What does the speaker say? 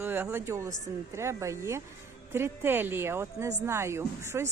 Гладіолуси не треба, є. Трителія, от не знаю, щось.